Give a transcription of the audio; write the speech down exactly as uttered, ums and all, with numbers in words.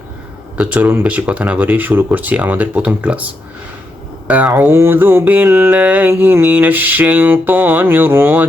তো চলুন, বেশি কথা না বাড়িয়ে শুরু করছি আমাদের প্রথম ক্লাস। أعوذ بالله من الشيطان الرجيم.